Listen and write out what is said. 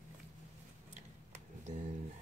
And then